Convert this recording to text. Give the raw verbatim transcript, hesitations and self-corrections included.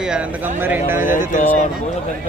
ఎంత అమ్మారు ఏంటనేది అయితే తెలుసుకుందాం.